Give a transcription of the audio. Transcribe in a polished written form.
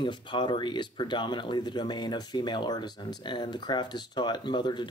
Of pottery is predominantly the domain of female artisans, and the craft is taught mother to